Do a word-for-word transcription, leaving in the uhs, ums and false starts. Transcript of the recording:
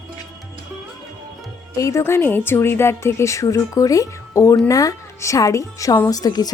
এই দোকানে চুড়িদার থেকে শুরু করে ওড়না, শাড়ি সমস্ত কিছু।